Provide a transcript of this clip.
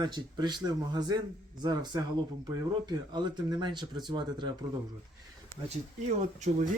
Значить, прийшли в магазин, зараз все галопом по Європі, але тим не менше працювати треба продовжувати. Значить, і от чоловік.